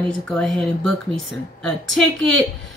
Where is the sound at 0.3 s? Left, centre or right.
Centre.